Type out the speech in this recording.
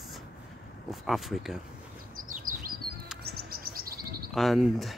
Of Africa. And